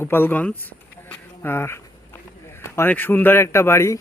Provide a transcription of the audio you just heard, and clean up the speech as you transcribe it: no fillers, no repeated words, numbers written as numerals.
গোপালগঞ্জ। অনেক সুন্দর একটা বাড়ি।